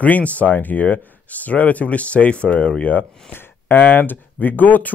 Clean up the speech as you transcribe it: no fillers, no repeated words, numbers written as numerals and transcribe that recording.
green sign here. It's a relatively safer area. And we go to